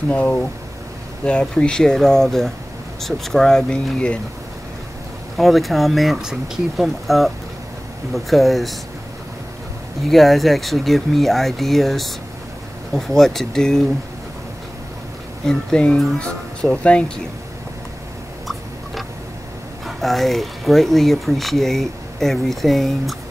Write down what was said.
Know that I appreciate all the subscribing and all the comments, and keep them up, because you guys actually give me ideas of what to do and things. So thank you. I greatly appreciate everything.